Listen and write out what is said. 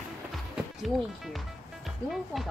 Doing here? You look like a